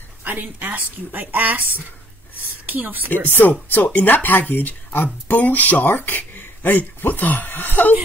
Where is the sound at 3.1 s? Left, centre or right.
Left.